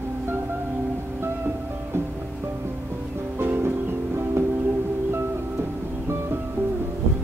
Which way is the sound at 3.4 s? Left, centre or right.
Right.